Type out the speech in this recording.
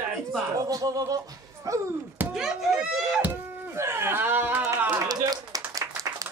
5 5 5 5。